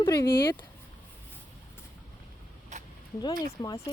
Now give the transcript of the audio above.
Привіт! Джоні з Масі.